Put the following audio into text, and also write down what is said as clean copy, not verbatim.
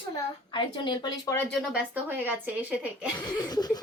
আরেকজন nail polish পরার জন্য ব্যস্ত হয়ে গেছে এসে থেকে।